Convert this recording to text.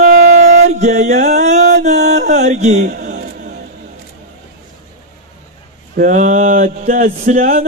Amargi, ya amargi. Sslam.